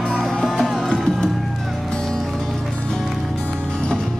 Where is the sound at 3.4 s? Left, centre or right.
Centre.